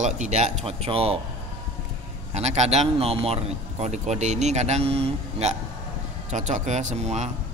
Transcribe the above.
Tidak cocok. Karena kadang nomor kode-kode ini kadang nggak cocok ke semua.